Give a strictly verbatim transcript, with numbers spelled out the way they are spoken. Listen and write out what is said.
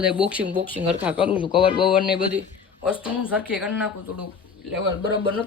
Boxing boxing હરખા કરું છું, કવર બવર ને બધી વસ્તુ હું સરખી કરી નાખું, થોડુંક લેવલ બરાબર.